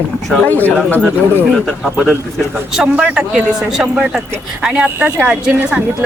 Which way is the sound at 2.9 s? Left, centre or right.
Right.